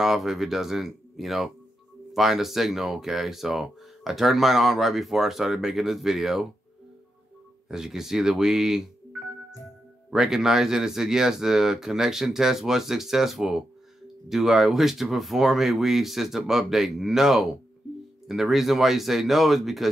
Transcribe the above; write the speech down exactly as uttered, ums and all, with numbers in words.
Off if it doesn't, you know, find a signal. Okay, so I turned mine on right before I started making this video. As you can see, the Wii recognized it and said, yes, the connection test was successful. Do I wish to perform a Wii system update? No. And the reason why you say no is because